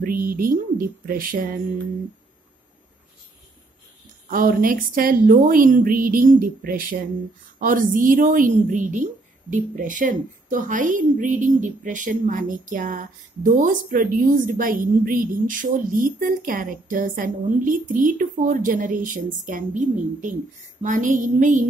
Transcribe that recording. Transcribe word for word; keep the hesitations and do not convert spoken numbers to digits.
Breeding depression. और next है लो inbreeding depression और zero inbreeding depression. तो high inbreeding depression माने क्या? Those produced by inbreeding show lethal characters and only three to four generations can be maintained. माने इनमें।